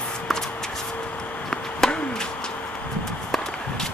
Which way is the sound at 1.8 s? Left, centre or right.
Centre.